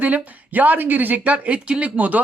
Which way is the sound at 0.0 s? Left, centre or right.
Right.